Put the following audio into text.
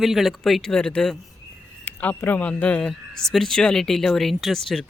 கோவில்களுக்கு போயிட்டு வருது. அப்புறம் வந்து ஸ்பிரிச்சுவாலிட்டியில் ஒரு இன்ட்ரெஸ்ட் இருக்குது.